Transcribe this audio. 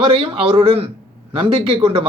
அவரையும் அவருடன் நம்பிக்கை கொண்ட.